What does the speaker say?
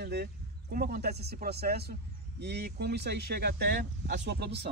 Entender como acontece esse processo e como isso aí chega até a sua produção.